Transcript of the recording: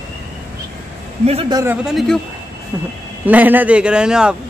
मेरे से डर रहा है, पता नहीं क्यों। नहीं ना देख रहे हैं ना आप।